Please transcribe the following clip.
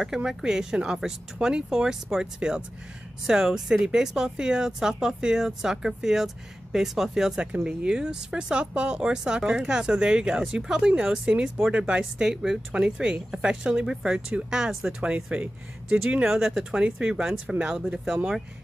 Park and Recreation offers 24 sports fields. So city baseball fields, softball fields, soccer fields, baseball fields that can be used for softball or soccer. So there you go. As you probably know, Simi is bordered by State Route 23, affectionately referred to as the 23. Did you know that the 23 runs from Malibu to Fillmore?